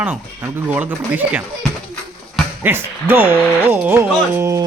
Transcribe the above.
ആണോ? നമുക്ക് ഗോളൊക്കെ പ്രതീക്ഷിക്കാം. Yes, goal.